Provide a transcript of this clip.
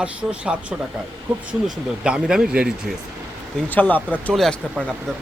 500-700 টাকায় খুব সুন্দর সুন্দর দামি দামি রেডি ড্রেস। তো ইনশাল্লাহ আপনারা চলে আসতে পারেন আপনাদের।